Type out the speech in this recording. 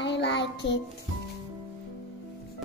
I like it.